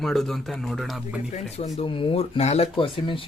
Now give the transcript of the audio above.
ಮಾಡೋದು ಅಂತ ನೋಡೋಣ ಬನ್ನಿ ಫ್ರೆಂಡ್ಸ್. ಒಂದು 3-4 ಹಸಿಮೆಣಸಿನ.